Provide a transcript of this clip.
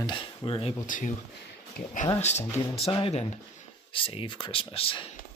And we were able to get past and get inside and save Christmas.